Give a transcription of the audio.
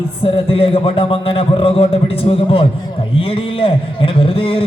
മത്സരത്തിലേക്ക് പടം അങ്ങനെ പുറകോട്ട് പിടിച്ചു വെക്കുമ്പോൾ കയ്യടിയില്ലേ, ഇങ്ങനെ വെറുതെ ഒരു.